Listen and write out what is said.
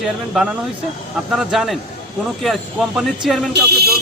Chairman বানানো হয়েছে। আপনারা জানেন, কোনো কোম্পানির চেয়ারম্যান কাউকে জোর।